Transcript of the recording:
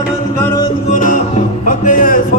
가는구나. 박대의.